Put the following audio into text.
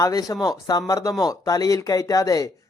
ആവേശമോ സമ്മർദ്ദമോ തലയിൽ കയറ്റാതെ.